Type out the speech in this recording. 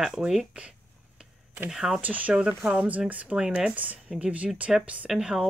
Week and how to show the problems and explain it. It gives you tips and help.